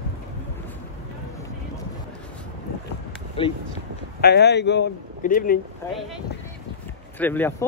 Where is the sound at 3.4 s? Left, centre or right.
Centre.